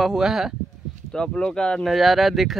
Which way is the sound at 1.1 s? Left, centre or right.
Centre.